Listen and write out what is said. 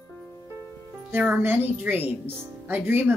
There are many dreams. I dream